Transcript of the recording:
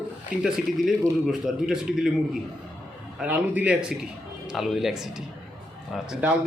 3টা সিটি দিলে গরুর গোশত, আর 2টা সিটি দিলে মুরগি, আর আলু দিলে 1 সিটি। আলু দিলে 1 সিটি। আচ্ছা। ডাল।